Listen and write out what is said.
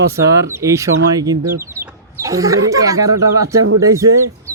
বছর এই সময় কিন্তু সুন্দরী 11টা বাচ্চা ফুটাইছে।